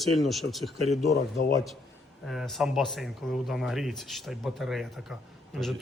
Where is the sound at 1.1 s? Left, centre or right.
Left.